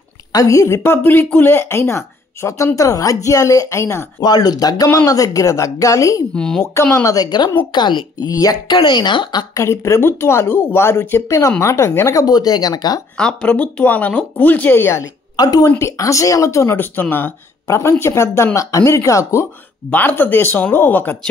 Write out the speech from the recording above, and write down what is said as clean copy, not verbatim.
అవి రిపబ్లిక్కులే అయినా, స్వతంత్ర రాజ్యాలే అయినా వాళ్ళు దగ్గమన్న దగ్గర దగ్గాలి, ముక్కమన్న దగ్గర ముక్కాలి. ఎక్కడైనా అక్కడి ప్రభుత్వాలు వారు చెప్పిన మాట వినకపోతే గనక ఆ ప్రభుత్వాలను కూల్చేయాలి. అటువంటి ఆశయాలతో నడుస్తున్న ప్రపంచ పెద్దన్న అమెరికాకు భారతదేశంలో ఒక